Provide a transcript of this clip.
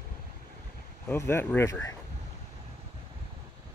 of that river.